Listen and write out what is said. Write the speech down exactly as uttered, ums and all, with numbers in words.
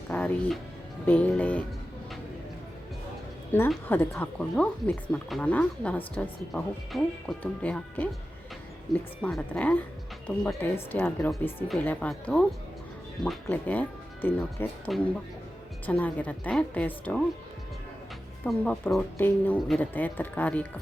ತರಕಾರಿ, ಬೇಳೆನ ಅದಕ್ಕೆ ಹಾಕ್ಕೊಂಡು ಮಿಕ್ಸ್ ಮಾಡ್ಕೊಳ್ಳೋಣ. ಲಾಸ್ಟಲ್ಲಿ ಸ್ವಲ್ಪ ಉಪ್ಪು, ಕೊತ್ತಂಬರಿ ಹಾಕಿ ಮಿಕ್ಸ್ ಮಾಡಿದ್ರೆ ತುಂಬ ಟೇಸ್ಟಿಯಾಗಿರೋ ಬಿಸಿಬೇಳೆಬಾತು ಮಕ್ಕಳಿಗೆ ತಿನ್ನೋಕ್ಕೆ ತುಂಬ ಚೆನ್ನಾಗಿರುತ್ತೆ ಟೇಸ್ಟು. ತುಂಬ ಪ್ರೋಟೀನು ಇರುತ್ತೆ ತರಕಾರಿ.